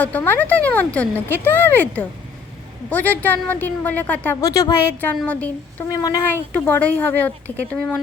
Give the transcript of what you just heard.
তোমারও তো নেমন্তন্ন, খেতে হবে তো। বোজোর জন্মদিন বলে কথা, বোজো ভাইয়ের জন্মদিন। তুমি মনে হয় একটু বড়ই হবে ওর থেকে, তুমি মনে।